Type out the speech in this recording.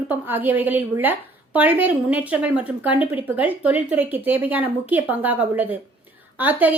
ஆகியவைகளில் உள்ள பல்வேறு முன்னேற்றங்கள் மற்றும் கண்டுபிடிப்புகள் தொழில்துறைக்கு தேவையான முக்கிய பங்காக உள்ளது. அத்தகைய.